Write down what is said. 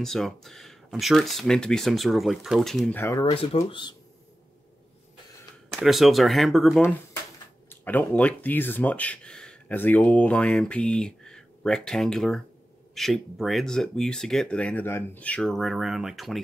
So I'm sure it's meant to be some sort of like protein powder, I suppose. Get ourselves our hamburger bun. I don't like these as much as the old IMP rectangular shaped breads that we used to get that ended, I'm sure, right around like 20,